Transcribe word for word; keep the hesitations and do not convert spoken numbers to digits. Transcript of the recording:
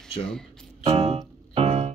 Jump, two, three.